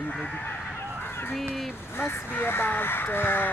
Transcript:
We must be about